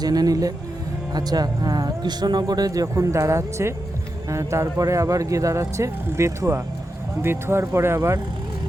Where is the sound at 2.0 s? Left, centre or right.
Right.